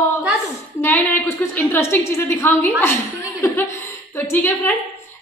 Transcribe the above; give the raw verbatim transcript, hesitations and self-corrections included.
नए नए कुछ कुछ इंटरेस्टिंग चीज़ें दिखाऊंगी। तो ठीक है फ्रेंड।